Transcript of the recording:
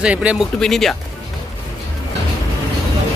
সেইপিনে মুখটো পিন্ধি দিয়া।